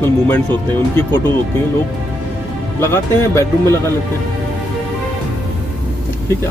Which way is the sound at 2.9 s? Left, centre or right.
Centre.